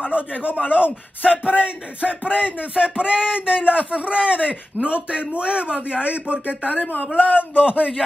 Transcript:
Malón, llegó Malón, se prende, se prende, se prenden las redes. No te muevas de ahí porque estaremos hablando de